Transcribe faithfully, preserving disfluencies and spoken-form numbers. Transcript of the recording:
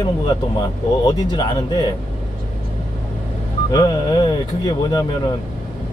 놓은 것 같더만. 어, 어딘지는 아는데. 예, 예, 그게 뭐냐면은.